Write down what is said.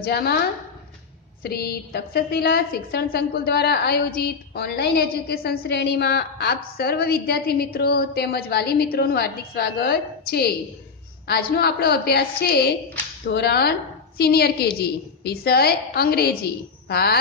મજામાં? શ્રી તક્ષશિલા શિક્ષણ સંકુલ દ્વારા આયોજિત ઓનલાઈન એજ્યુકેશન શ્રેણીમાં આપ સર્વ વિદ્યાર્થી મિત્રો તેમજ વાલી મિત્રોનું હાર્દિક સ્વાગત છે. આજનો આપણો અભ્યાસ છે ધોરણ સિનિયર કેજી, વિષય અંગ્રેજી, ભાગ.